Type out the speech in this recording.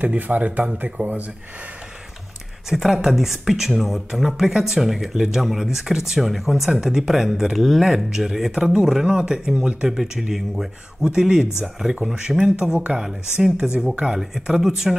Di fare tante cose. Si tratta di SpeechNote, un'applicazione che, leggiamo la descrizione, consente di prendere, leggere e tradurre note in molteplici lingue. Utilizza riconoscimento vocale, sintesi vocale e traduzione.